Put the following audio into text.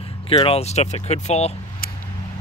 Get rid of all the stuff that could fall.